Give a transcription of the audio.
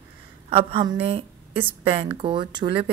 अब हमने इस पैन को चूल्हे पे।